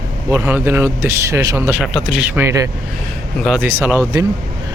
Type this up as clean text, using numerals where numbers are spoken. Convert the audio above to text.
বোরহানউদ্দিনের উদ্দেশ্যে সন্ধ্যা 7টা 30 মিনিটে গাজী সালাউদ্দিন।